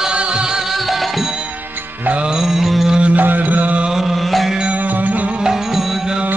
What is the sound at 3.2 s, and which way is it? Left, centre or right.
Music, right.